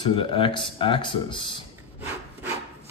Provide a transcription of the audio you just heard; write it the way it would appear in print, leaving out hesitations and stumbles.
To the x-axis.